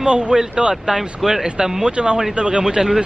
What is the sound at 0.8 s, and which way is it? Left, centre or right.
A man's voice, centre.